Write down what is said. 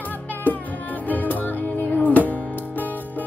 How bad I've been wanting you.